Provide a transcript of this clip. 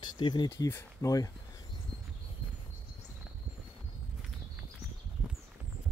Definitiv neu.